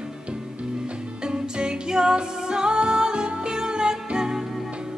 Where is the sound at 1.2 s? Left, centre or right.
Right.